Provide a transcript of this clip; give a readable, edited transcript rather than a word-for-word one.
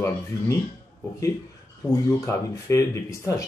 Ap vini, ok, pou yo ka vin fè depistaj.